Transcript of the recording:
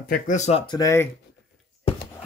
I picked this up today.